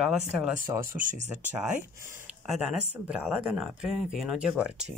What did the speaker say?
Stavila se osuši za čaj, a danas sam brala da napravim vino od jagorčevine.